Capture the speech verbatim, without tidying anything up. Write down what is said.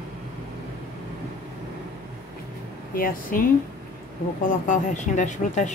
E assim, eu vou colocar o restinho das frutas.